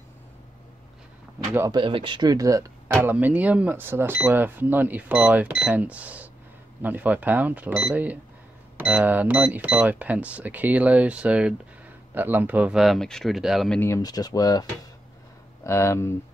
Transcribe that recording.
We've got a bit of extruded aluminium, so that's worth 95 pence, £95, lovely. 95 pence a kilo, so that lump of extruded aluminium's just worth